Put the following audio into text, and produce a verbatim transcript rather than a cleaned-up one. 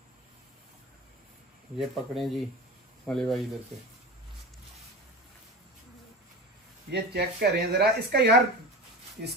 ये पकड़ें जी मले भाई इधर से, ये चेक करें जरा इसका यार। इस।